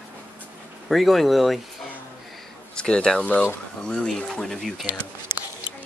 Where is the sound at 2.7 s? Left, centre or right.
Centre.